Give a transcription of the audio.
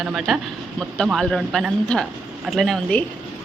అనమాట. మొత్తం all round పని అంతా అట్లనే ఉంది.